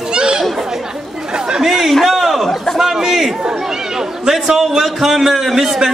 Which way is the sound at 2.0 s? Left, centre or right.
Centre.